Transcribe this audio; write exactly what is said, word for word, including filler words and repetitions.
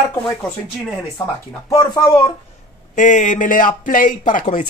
Cómo se cosen jeans en esta máquina. Por favor, eh, me le da play para comenzar.